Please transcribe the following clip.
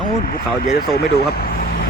นู่นภูเขาเดี๋ยวจะซูมให้ดูครับ